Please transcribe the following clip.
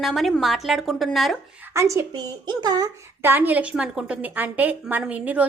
మాట్లాడుకుంటున్నారు అని చెప్పి ఇంకా ధాన్యలక్ష్మి అనుకుంటుంది. అంటే మనం ఇన్ని రోజులు.